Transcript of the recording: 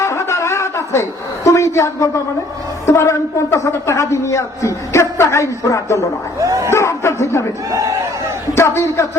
হাজার আয়াত আছে। তুমি ইতিহাস বলবা মানে? তোমার আমি 50,000 টাকা দিয়ে নিয়ে আসছি, কেস্তা কাহিনী শোনার জন্য নয়। জবাবটা ঠিক না বেঠিক? জাতির কাছে।